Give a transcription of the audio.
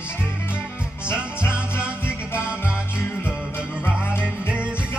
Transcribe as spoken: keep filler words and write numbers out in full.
Sometimes I think about my true love and my riding days are gone.